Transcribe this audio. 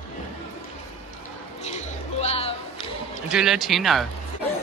Wow. Gelatino.